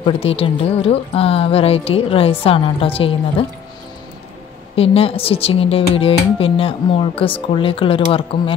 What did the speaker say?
ഉൾപ്പെടുത്തിയിട്ടുണ്ട്. ഒരു വെറൈറ്റി റൈസാണ് കേട്ടോ ചെയ്യുന്നത്. പിന്നെ സ്റ്റിച്ചിങ്ങിന്റെ വീഡിയോയും പിന്നെ മോൾക്ക് സ്കൂളിലേക്കുള്ളൊരു വർക്കും.